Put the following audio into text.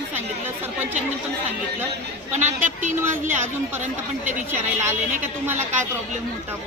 सांगितलं, सरपंचांनी पण सांगितलं, पण अद्याप 3 वाजले, अजूनपर्यंत पण ते विचारायला आले नाही का तुम्हाला काय प्रॉब्लेम होता.